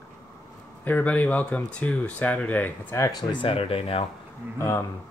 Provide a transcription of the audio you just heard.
Hey everybody, welcome to Saturday. It's actually Saturday now.